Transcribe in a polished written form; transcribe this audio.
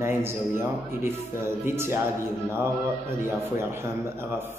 Ɛin Zawiya, ilit di ttiɛad yid-neɣ, ad yeɛfu yerḥem ɣef.